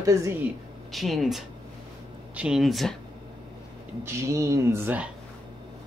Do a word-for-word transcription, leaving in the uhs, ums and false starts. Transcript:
The Z. Jeans. Jeans. Jeans.